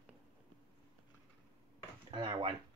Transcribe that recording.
Another one.